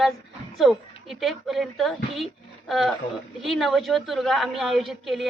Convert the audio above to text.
चौक इथेपर्यंत ही नवज्योत दुर्गा आम्ही आयोजित केली.